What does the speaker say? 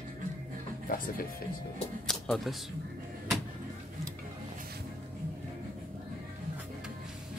That's if it fits. Hold this.